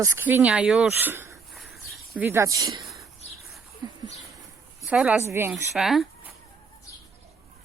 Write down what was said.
Brzoskwinia już widać coraz większe.